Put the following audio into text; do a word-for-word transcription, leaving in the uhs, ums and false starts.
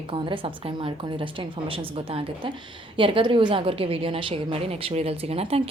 ಅಂದರೆ subscribe ಮಾಡ್ಕೊಂಡಿರಷ್ಟೇ informations ಗೊತ್ತಾಗುತ್ತೆ. ಯಾರಿಗಾದ್ರೂ ಯೂಸ್ ಆಗೋರಿಗೆ ವೀಡಿಯೋನ ಶೇರ್ ಮಾಡಿ. ನೆಕ್ಸ್ಟ್ ವೀಡಿಯೋದಲ್ಲಿ ಸಿಗೋಣ. Thank you.